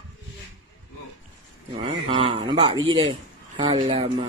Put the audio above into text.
Tengok, ha, nampak biji dia. Alamak.